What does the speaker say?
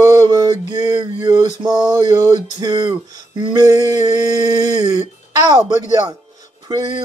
Give your smile to me. Ow, break it down. Pretty.